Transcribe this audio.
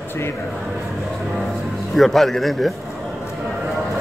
You got to pay to get in, do you?